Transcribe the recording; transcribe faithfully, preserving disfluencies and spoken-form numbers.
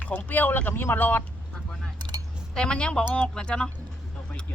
ของเปรี้ยวแล้วก็มีมะลอด แต่มันยังบ่ออกนะเจ้าเนาะ